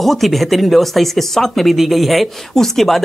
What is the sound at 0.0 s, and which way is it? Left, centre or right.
Speech, centre.